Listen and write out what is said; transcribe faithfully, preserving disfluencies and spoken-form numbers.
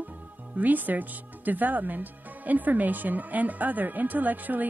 Research, development, information, and other intellectually